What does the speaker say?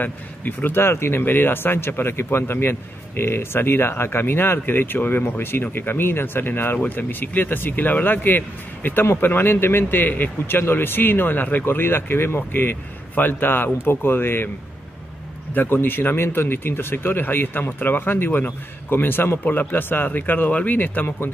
Disfrutar, tienen veredas anchas para que puedan también salir a caminar, que de hecho vemos vecinos que caminan, salen a dar vuelta en bicicleta, así que la verdad que estamos permanentemente escuchando al vecino en las recorridas que vemos que falta un poco de acondicionamiento en distintos sectores, ahí estamos trabajando y bueno, comenzamos por la Plaza Ricardo Balbín, estamos